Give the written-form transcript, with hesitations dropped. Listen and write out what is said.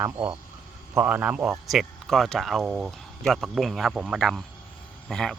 ำออก พอเอาน้ำออกเสร็จก็จะเอายอดผักบุ้งนะครับผมมาดำ นะฮะ